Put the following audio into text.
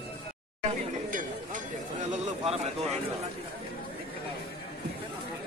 अलग अलग फार्म है दो।